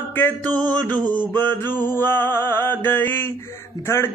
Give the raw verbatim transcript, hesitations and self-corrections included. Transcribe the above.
के तू रूबरू आ गई। धड़।